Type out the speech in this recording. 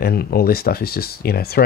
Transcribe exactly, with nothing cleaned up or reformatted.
And all this stuff is just, you know, thrown.